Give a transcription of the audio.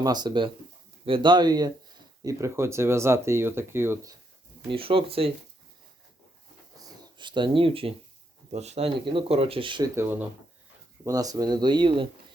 Сама себе видавлює, і приходиться в'язати їй отакий от мішок цей штанів чи подштанники. Ну, коротше, зшити воно, щоб вона себе не доїла.